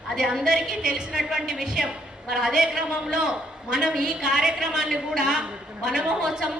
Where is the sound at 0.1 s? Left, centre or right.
Right.